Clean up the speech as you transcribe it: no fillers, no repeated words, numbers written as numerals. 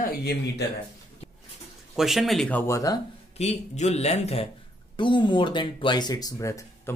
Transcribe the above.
ये मीटर है। क्वेश्चन में लिखा हुआ था कि जो लेंथ है 2 more than twice its breadth, तो।